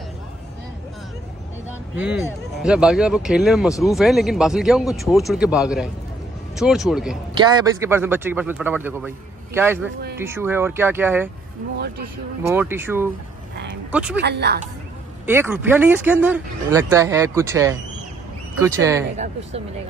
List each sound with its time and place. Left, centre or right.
2.0 s speech: centre
12.4 s speech: centre
14.2 s a woman's voice: right
15.2 s speech: centre
19.1 s speech: right